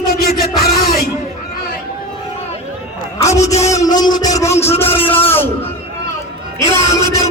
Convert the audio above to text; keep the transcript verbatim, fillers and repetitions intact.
দিয়েছে তারাই। আবু জাহেল, নমরুদের বংশধর এরাও, এরা আমাদের।